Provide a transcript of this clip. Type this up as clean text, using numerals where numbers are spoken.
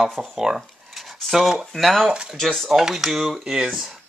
Alfajor. So now just all we do is